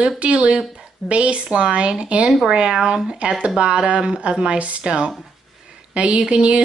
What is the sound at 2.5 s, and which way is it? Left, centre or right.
Speech, centre.